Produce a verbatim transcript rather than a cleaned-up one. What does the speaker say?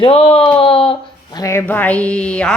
જો, અરે ભાઈ.